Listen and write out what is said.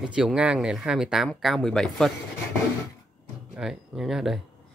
Cái chiều ngang này là 28, cao 17 phân. Đấy nhá, đây.